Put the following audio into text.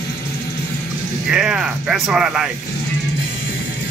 Yeah, that's what I like.